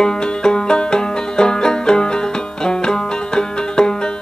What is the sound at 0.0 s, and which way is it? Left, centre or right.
Banjo, left.